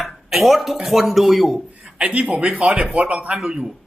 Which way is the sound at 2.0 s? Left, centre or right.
Right.